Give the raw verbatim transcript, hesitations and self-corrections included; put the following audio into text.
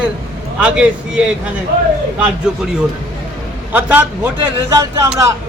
আগে সিএ এখানে কার্যকরী হলো, অর্থাৎ ভোটের রেজাল্টটা আমরা।